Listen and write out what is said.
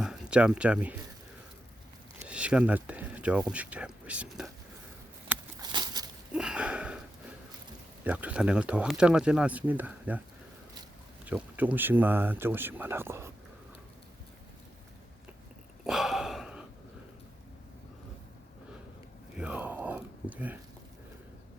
짬짬이 시간 날 때 조금씩 해보고 있습니다. 약초 산행을 더 확장하지는 않습니다. 그냥 조금씩만 조금씩만 하고. 와, 이야, 이게.